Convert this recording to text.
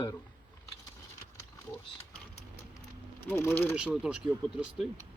Ось. Ну, ми вирішили трошки його потрясти.